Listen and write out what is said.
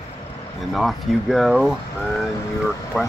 And off you go on your quest.